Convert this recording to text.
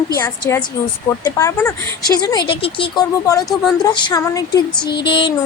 পেঁয়াজ টেয়াজ ইউজ করতে পারবো না, সেজন্য এটাকে কী করবো বলো তো বন্ধুরা, সামান্য একটু জিরে,